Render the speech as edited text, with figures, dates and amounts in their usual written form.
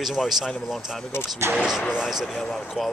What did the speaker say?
Reason why we signed him a long time ago, because we always realized that he had a lot of quality.